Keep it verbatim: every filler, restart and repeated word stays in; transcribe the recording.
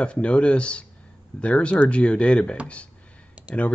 Notice there's our geodatabase. And over